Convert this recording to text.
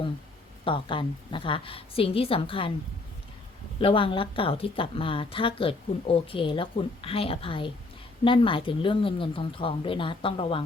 ต่อกันนะคะ สิ่งที่สำคัญ ระวังรักเก่าที่กลับมา ถ้าเกิดคุณโอเค แล้วคุณให้อภัย นั่นหมายถึงเรื่องเงินเงินทองทองด้วยนะ ต้องระวัง